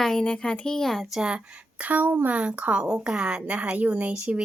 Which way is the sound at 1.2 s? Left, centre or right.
Centre.